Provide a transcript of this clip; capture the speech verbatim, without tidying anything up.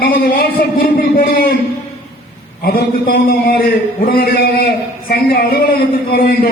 நமது வாட்ஸ்அப் குரூப்பில் போடுவோம். அதற்கு தகுந்த மாதிரி உடனடியாக சங்க அலுவலகத்திற்கு வர வேண்டும்.